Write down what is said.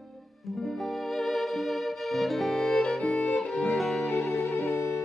(no speech)